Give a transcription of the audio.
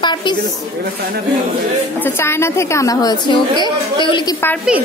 Per piece? আচ্ছা, China থেকে আনা হয়েছে। ওকে, এগুলি কি পার পিস?